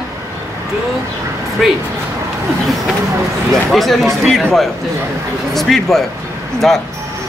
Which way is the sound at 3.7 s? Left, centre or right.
Centre.